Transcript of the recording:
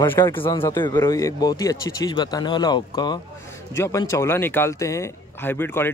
नमस्कार किसान साथियों, एक बहुत ही अच्छी चीज़ बताने वाला आपका, जो अपन चौला निकालते हैं हाइब्रिड क्वालिटी।